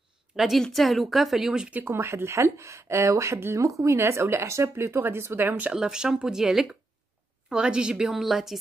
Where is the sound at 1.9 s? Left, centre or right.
Right.